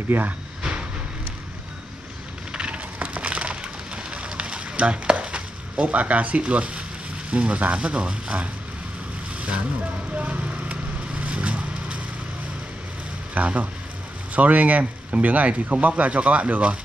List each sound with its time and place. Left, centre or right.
0.1 s speech: right
0.6 s vehicle: right
2.5 s a sound: right
7.2 s speech: right
10.1 s vehicle: right
13.3 s speech: right